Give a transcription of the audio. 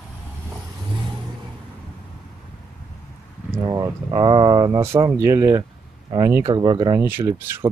Вот. А на самом деле они как бы ограничили пешеходный.